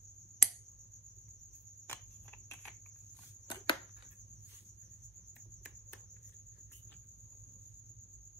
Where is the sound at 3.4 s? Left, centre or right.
Centre.